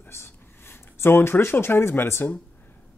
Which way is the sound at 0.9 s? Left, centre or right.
Left.